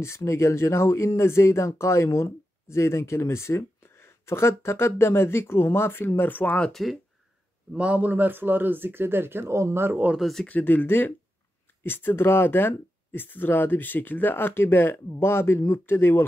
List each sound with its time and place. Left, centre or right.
0.0 s speech: left; by 6.7 s centre
6.7 s speech: centre
7.7 s speech: centre
10.1 s speech: centre
10.4 s speech: left